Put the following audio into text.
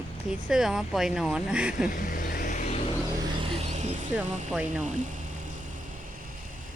ผีเสื้อมาปล่อยหนอน ผีเสื้อมาปล่อยหนอน